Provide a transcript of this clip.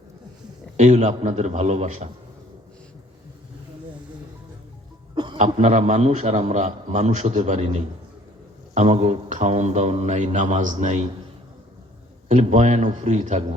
এই হলো আপনাদের ভালোবাসা। আপনারা মানুষ আর আমরা মানুষ হতে পারি নাই। আমাকে খাওয়ন দাওয়ন নাই, নামাজ নাই, তাহলে বয়ান ফ্রি থাকবো।